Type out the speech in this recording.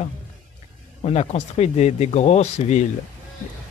On a construit des grosses villes.